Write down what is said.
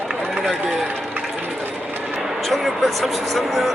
방문하게 됩니다. 1633년.